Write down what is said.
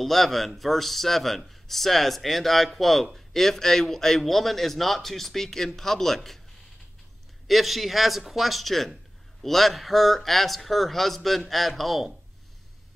11, verse 7 says, and I quote, if a woman is not to speak in public, if she has a question, let her ask her husband at home.